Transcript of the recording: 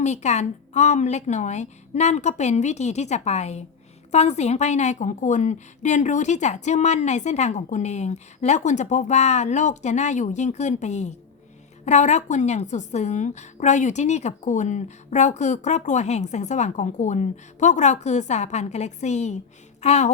มีการอ้อมเล็กน้อย นั่นก็เป็นวิธีที่จะไป ฟังเสียงภายในของคุณ เรียนรู้ที่จะเชื่อมั่นในเส้นทางของคุณเอง แล้วคุณจะพบว่าโลกจะน่าอยู่ยิ่งขึ้นไปอีก เรารักคุณอย่างสุดซึ้ง เราอยู่ที่นี่กับคุณ เราคือครอบครัวแห่งแสงสว่างของคุณ พวกเราคือสหพันธ์กาแล็กซี่